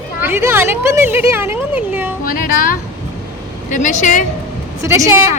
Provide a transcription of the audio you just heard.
ഇത് അനക്കുന്നില്ലടി, അനങ്ങുന്നില്ല. മോനെടാ രമേശേ, സുരേഷേ.